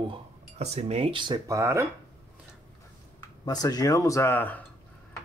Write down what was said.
A semente, separa. Massageamos a